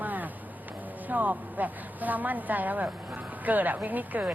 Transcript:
มาก ชอบแบบเวลามั่นใจแล้วแบบเกิดอะวิกนี่เกิด